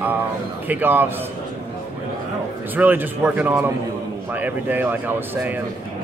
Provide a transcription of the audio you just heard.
Kickoffs, it's really just working on them like every day, like I was saying.